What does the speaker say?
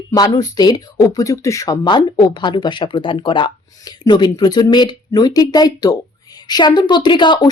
মানুষদের উপযুক্ত সম্মান ও ভালোবাসা প্রদান করা নবীন প্রজন্মের নৈতিক দায়িত্ব। স্যন্দন পত্রিকা ও।